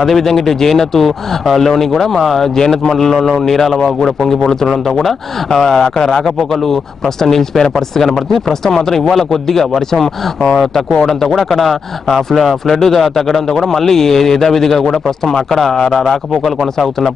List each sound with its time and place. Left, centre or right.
0.1 s a man's voice: centre
1.7 s a man's voice: centre
11.3 s a man's voice: centre